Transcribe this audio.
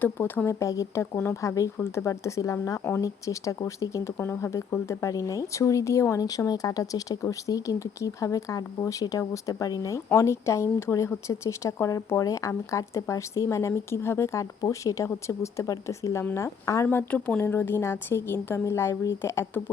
তো প্রথমে প্যাকেটটা কোনোভাবেই খুলতে পারতেছিলাম না, অনেক চেষ্টা করছি কিন্তু কোনোভাবে খুলতে পারি নাই। ছুরি দিয়ে অনেক সময় কাটার চেষ্টা করছি কিন্তু কিভাবে কাটবো সেটাও বুঝতে পারি নাই। অনেক টাইম ধরে হচ্ছে চেষ্টা করার পরে আমি কাটতে পারছি, মানে আমি কিভাবে কাটবো সেটা হচ্ছে বুঝতে পারতেছিলাম না। আর মাত্র 15 দিন আছে, কিন্তু আমি লাইব্রেরিতে এত